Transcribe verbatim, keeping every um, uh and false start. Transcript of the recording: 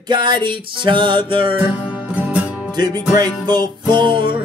Got each other to be grateful for.